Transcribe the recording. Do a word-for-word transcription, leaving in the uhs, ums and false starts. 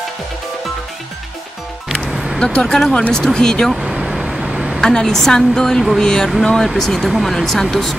Doctor Carlos Holmes Trujillo, analizando el gobierno del presidente Juan Manuel Santos,